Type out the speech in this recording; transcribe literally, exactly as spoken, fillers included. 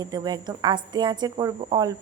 দেবো। একদম আস্তে আঁচে করব, অল্প।